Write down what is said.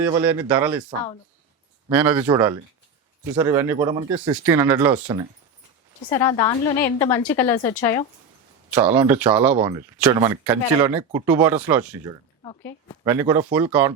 ఇవ్వలేని ధరలు ఇస్తాం. నేను అది చూడాలి. చూసారు, ఇవన్నీ కూడా మనకి 1600లో వస్తున్నాయి. చూసారా, దాంట్లోనే ఎంత మంచి కలర్స్ వచ్చాయో. చాలా అంటే చాలా బాగుంది. చూడండి, మనకి కంచిలోనే కుట్టు బార్డర్స్ లో వచ్చినాయి చూడండి. ఇవన్నీ కూడా ఫుల్.